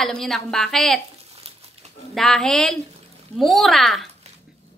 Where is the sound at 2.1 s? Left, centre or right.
Centre.